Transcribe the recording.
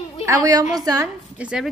Are we almost done? Is everything?